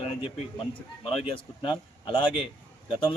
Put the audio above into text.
చెప్పి మనవి చేసుకుంటున్నాను. అలాగే గతంలో.